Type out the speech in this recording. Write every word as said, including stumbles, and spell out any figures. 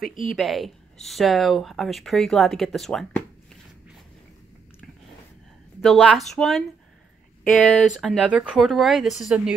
Of eBay. So I was pretty glad to get this one. The last one is another corduroy. This is a new